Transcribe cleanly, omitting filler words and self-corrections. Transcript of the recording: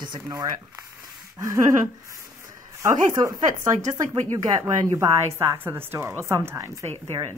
Just ignore it. Okay, so it fits like just like what you get when you buy socks at the store. Well, sometimes they're in.